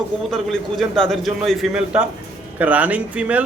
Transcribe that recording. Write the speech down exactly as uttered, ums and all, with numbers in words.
কবুতরগুলি খুঁজেন তাদের জন্য এই ফিমেলটা রানিং ফিমেল।